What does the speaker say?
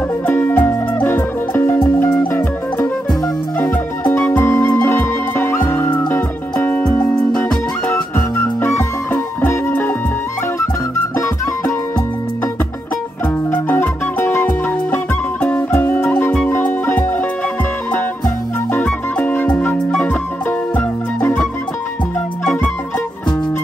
(no speech)